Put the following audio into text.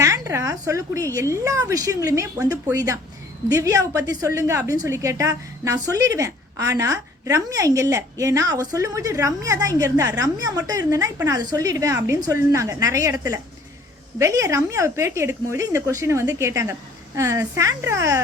Sandra சொல்லக்கூடிய எல்லா விஷயங்களுமே வந்து பொய் தான். திவ்யாவை பத்தி சொல்லுங்க அப்படின்னு சொல்லி கேட்டா நான் சொல்லிடுவேன், ஆனா ரம்யா இங்க இல்ல. ஏன்னா அவ சொல்லும்போது ரம்யா தான் இங்க இருந்தா, ரம்யா மட்டும் இருந்தேன்னா இப்ப நான் அதை சொல்லிடுவேன் அப்படின்னு சொல்லிருந்தாங்க நிறைய இடத்துல. வெளியே ரம்யாவை பேட்டி எடுக்கும்போது இந்த கொஸ்டினை வந்து கேட்டாங்க. சாண்ட்ரா